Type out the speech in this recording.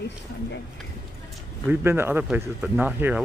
We've been to other places, but not here.